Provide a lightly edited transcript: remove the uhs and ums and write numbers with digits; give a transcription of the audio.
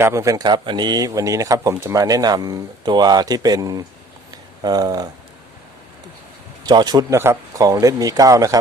ครับเพื่อนๆครับอันนี้วันนี้นะครับผมจะมาแนะนำตัวที่เป็น จอชุดนะครับของ Redmi 9 นะครับ